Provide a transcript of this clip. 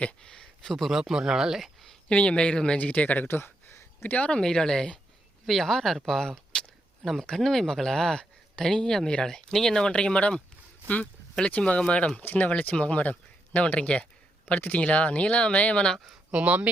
Super வேப்ப மரம் நாளே இவங்க மேயிறது மேய்ஞ்சிக்கிட்டே கிடக்கட்டும். இங்கிட்ட யாரோ மேய்கிறாளே, இவ யாரா இருப்பா? நம்ம கண்ணுவை மகளா? தனியாக மேய்கிறாளே. நீங்கள் என்ன பண்ணுறீங்க மேடம்? ம், வெளிச்சி மக மேடம், சின்ன வெளிச்சி மக மேடம், என்ன பண்ணுறீங்க? படுத்துட்டீங்களா? நீங்களாம் மேய வேணாம், உங்கள் மம்மி.